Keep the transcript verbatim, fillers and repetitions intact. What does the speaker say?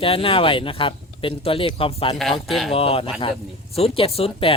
จารณาไว้นะครับ เป็นตัวเลขความฝันของเจ๊วอนะครับ ศูนย์เจ็ดศูนย์แปด